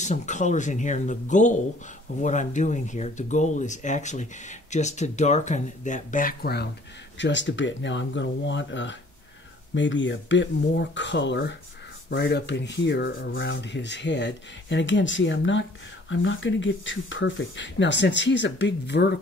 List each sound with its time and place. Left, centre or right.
0.0 s speech: left